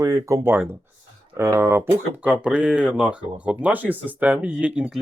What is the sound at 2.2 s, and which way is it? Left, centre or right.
Speech, centre.